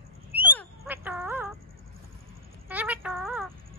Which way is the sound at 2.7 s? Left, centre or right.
Centre.